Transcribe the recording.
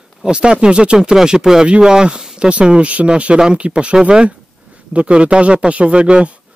Ostatnią rzeczą, która się pojawiła, to są już nasze ramki paszowe do korytarza paszowego.